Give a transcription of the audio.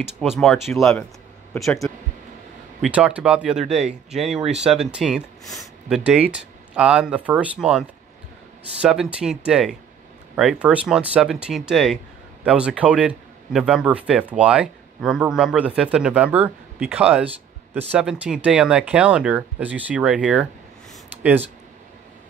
Was March 11th. But check this. We talked about the other day, January 17th, the date on the first month, 17th day, right? First month, 17th day. That was a coded November 5th. Why? Remember the 5th of November? Because the 17th day on that calendar, as you see right here, is